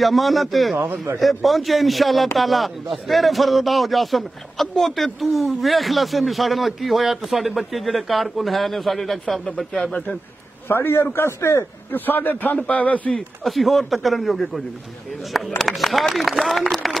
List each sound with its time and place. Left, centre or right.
0.0 s speech: centre
10.7 s a man's voice: left
11.1 s speech: left
11.9 s a man's voice: left
13.4 s a man's voice: centre